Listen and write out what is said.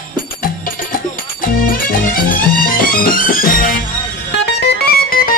(no speech)